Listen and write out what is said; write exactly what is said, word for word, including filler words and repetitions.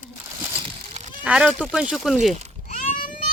अरे, तू पण शिकून घे.